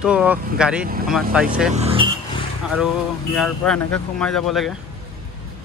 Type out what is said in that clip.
তো গাড়ী আমাৰ পাইছে আৰু ইয়াৰ পৰা এনেকৈ সোমাই যাব লাগে।